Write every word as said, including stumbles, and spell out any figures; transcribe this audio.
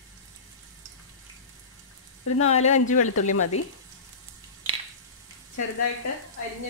ഒരു നാല് അഞ്ച് വെളുത്തുള്ളി മതി. ചെറുതായിട്ട് അരിഞ്ഞ.